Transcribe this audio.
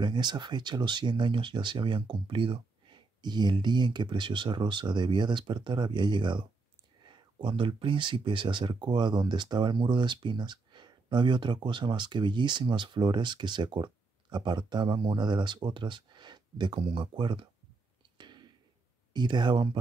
En esa fecha los 100 años ya se habían cumplido y el día en que Preciosa Rosa debía despertar había llegado. Cuando el príncipe se acercó a donde estaba el muro de espinas, no había otra cosa más que bellísimas flores que se apartaban una de las otras de común acuerdo y dejaban.